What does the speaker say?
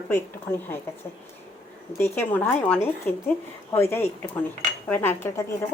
অল্প একটুখানি হয়ে গেছে, দেখে মনে হয় অনেক, কিন্তু হয়ে যায় একটুখানি। এবার নারকেলটা দিয়ে দেবো।